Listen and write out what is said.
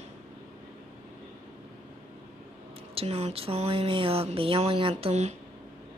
So now it's following me, I'll be yelling at them.